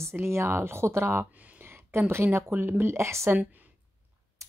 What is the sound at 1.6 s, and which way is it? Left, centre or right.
Speech, right.